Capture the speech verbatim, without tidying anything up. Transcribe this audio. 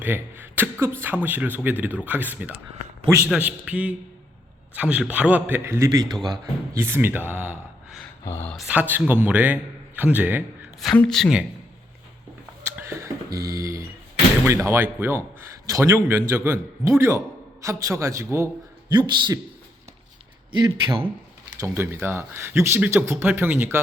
앞에 특급 사무실을 소개해 드리도록 하겠습니다. 보시다시피 사무실 바로 앞에 엘리베이터가 있습니다. 어, 사 층 건물에 현재 삼 층에 이 매물이 나와 있고요. 전용 면적은 무려 합쳐가지고 육십일 평 정도입니다. 육십일 점 구팔 평이니까.